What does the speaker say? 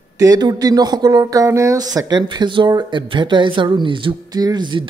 TET উত্তীৰ্ণসকলৰ কাৰণে second ফেজৰ advertise আৰু নিযুক্তিৰ যি।